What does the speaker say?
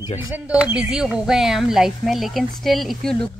Even though busy हो गए हैं हम लाइफ में, लेकिन still if you look.